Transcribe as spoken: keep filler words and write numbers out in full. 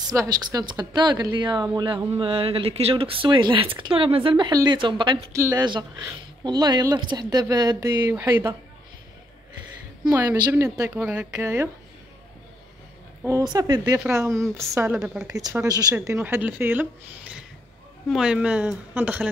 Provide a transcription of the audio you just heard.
الصباح فاش كنت كنتقدى قال لي مولاهم، قال لي كي جاو دوك السويلات، قلت له راه مازال ما حليتهم، باقيين في الثلاجة والله. يلا فتحت دابا هادي وحيده. المهم عجبني الديكور هكايا وصافي. الضياف راهم في الصاله دابا كيتفرجوا شادين واحد الفيلم. المهم غندخل.